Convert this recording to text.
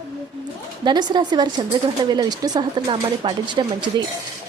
ధనుసు రాశి వారి చంద్రగ్రహణం వేళ విష్ణు సహస్రనామాన్ని పాటించడం మంచిది.